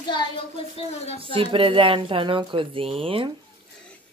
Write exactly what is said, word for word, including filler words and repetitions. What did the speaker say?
Si presentano così.